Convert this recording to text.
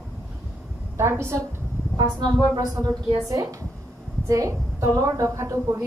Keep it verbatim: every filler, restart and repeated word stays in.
তাৰপিছত পাঁচ নম্বৰ প্ৰশ্নটোত কি আছে যে তলৰ দফাটো পঢ়ি।